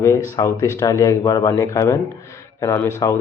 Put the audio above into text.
South স্টাইলে একবার বানিয়ে খাবেন, কেন আমি সাউথ।